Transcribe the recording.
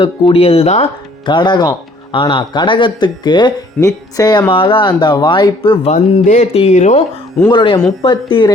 கூடியது தான் கடகம். ஆனால் கடகத்துக்கு நிச்சயமாக அந்த வாய்ப்பு வந்தே தீரும். உங்களுடைய 32.